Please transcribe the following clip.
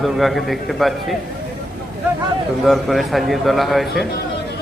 দুর্গাকে দেখতে পাচ্ছি, সুন্দর করে সাজিয়ে তোলা হয়েছে।